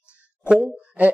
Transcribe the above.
com